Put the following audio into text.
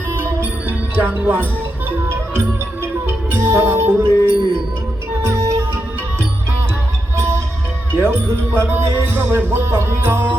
จังหวัด สระบุรี เดี๋ยวคืนวันนี้ก็ไปพบกับพี่น้อ